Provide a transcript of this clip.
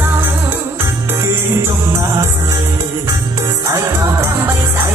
គេចុះណាស្រី ស្អែកម៉ោង8ស្អែក។